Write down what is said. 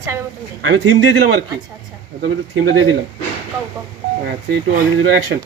আমি মতন দিই। আমি থিম দিয়ে দিলাম আর কি। আচ্ছা আচ্ছা। তবে একটু থিমটা দিয়ে দিলাম। কও কও। 3 2 1 0 action.